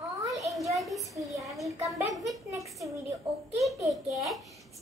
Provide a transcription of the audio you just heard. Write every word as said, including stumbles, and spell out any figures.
All enjoy this video. I will come back with next video. Okay, take care.